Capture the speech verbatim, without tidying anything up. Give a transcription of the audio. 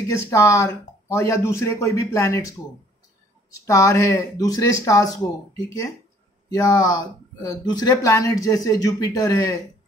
कि स्टार और या दूसरे कोई भी प्लैनेट्स को, स्टार है, दूसरे स्टार्स को, ठीक है, या दूसरे प्लैनेट जैसे जुपिटर है।